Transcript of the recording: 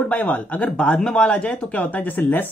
Bye वाल, अगर बाद में वाल आ जाए तो क्या होता है, जैसे लेस।